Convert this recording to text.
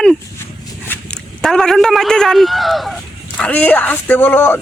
তাল বাসনটা মাঝে যান। আরে আসতে বলো।